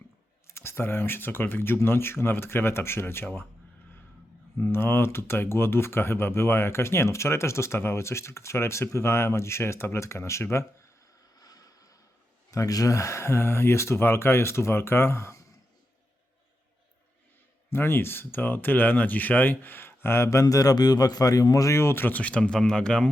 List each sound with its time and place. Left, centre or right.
0.4 s speech: left
4.6 s speech: left
11.3 s vehicle: left
12.5 s speech: left
17.7 s speech: left
21.8 s speech: left
22.0 s speech: left